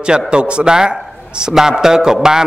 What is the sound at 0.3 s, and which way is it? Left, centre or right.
Speech, centre.